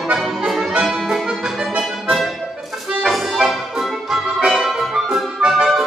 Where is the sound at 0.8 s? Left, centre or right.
Centre.